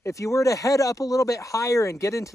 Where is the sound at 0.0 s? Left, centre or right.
Left.